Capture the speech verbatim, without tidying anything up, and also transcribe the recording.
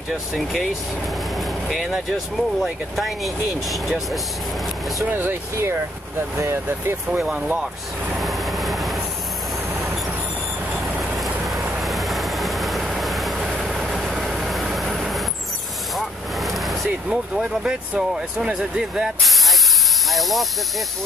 Just in case. And I just move like a tiny inch, just as, as soon as I hear that the, the fifth wheel unlocks. Oh, see, it moved a little bit, so as soon as I did that, I, I locked the fifth wheel.